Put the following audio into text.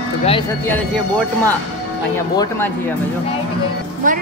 તો ગાઈસ, અત્યારે છીએ બોટમાં, અહીંયા બોટમાં છીએ અમે જો.